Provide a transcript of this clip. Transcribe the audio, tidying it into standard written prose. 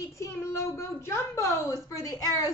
Team logo jumbos for the Arizona.